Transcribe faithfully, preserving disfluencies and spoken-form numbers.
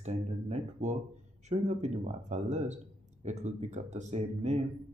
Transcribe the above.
Extended network showing up in the Wi-Fi list. It will pick up the same name.